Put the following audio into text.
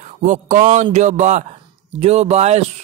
वो कौन जो बायस।